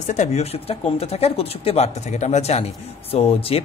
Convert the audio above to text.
তার বিভব শক্তিটা কমতে থাকে আর গতিশক্তি বাড়তে থাকে, এটা আমরা জানি। সো যে